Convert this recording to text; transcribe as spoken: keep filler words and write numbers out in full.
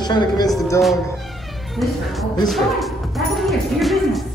Trying to convince the dog. Lucifer, Lucifer. Come on, back over here, do your business.